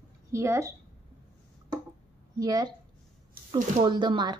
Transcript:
Here, here to hold the mark.